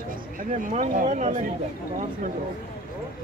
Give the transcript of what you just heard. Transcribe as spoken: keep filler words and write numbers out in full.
अरे मन हुआ नाले।